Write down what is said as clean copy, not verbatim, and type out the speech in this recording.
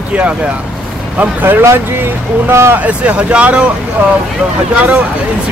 किया गया। हम खैरलांजी, ऊना, ऐसे हजारों हजारों।